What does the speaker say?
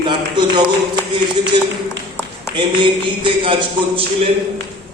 নাট্য জগৎ থেকে এসেছেন, MAD-তে কাজ করছিলেন।